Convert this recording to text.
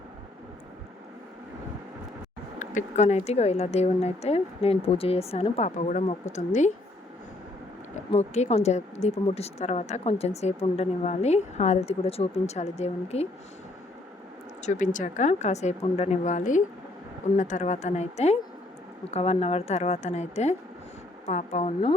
పెట్టుకొని అయితే ఇలా దేవుణ్ణి అయితే నేను పూజ చేస్తాను. పాప కూడా మొక్కుతుంది. మొక్కి కొంచెం దీపం ముట్టించిన తర్వాత కొంచెం సేపు ఉండనివ్వాలి. హారతి కూడా చూపించాలి దేవునికి. చూపించాక కాసేపు ఉండనివ్వాలి. ఉన్న తర్వాతనైతే ఒక 1 అవర్ తర్వాతనైతే పాప.